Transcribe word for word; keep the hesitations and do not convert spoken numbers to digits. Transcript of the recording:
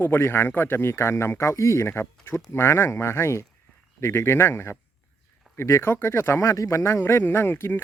ผู้บริหารก็จะมีการนำเก้าอี้นะครับ ชุดม้านั่งมาให้ เด็กๆได้นั่งนะครับ เด็กๆเขาก็จะสามารถที่มานั่งเล่นนั่งกิน